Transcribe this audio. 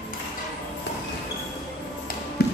(no speech)